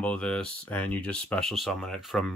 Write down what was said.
This and you just special summon it from